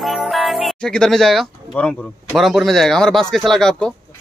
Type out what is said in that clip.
किधर में जाएगा? बरहमपुर। बरहमपुर में जाएगा। हमारा बस कैसा लगा आपको?